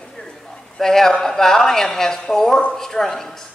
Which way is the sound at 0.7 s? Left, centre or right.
Centre.